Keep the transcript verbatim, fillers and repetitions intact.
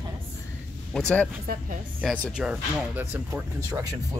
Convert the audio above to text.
Piss? What's that? Is that piss? Yeah, it's a jar. No, that's important construction fluid.